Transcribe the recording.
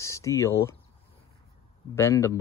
Steel bendable.